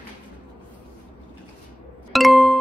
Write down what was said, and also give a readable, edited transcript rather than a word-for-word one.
(no speech)